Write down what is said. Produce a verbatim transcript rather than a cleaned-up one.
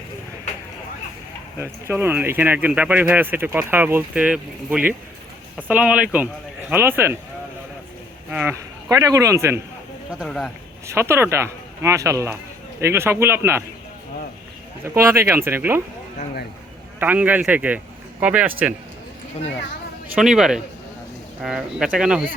আহ, চলুন, এখানে একজন ব্যাপারী ভাই আছে, একটু কথা বলতে বলি। আসসালামু আলাইকুম, ভালো আছেন? আহ, কয়টা গরু আনছেন? সতেরোটা। সতেরোটা, মাশাল্লাহ। এগুলো সবগুলো আপনার? আচ্ছা, কোথা থেকে আনছেন এগুলো? টাঙ্গাইল। টাঙ্গাইল থেকে। কবে আসছেন? শনিবার। শনিবারে। আহ, বেচাকেনা হয়েছে?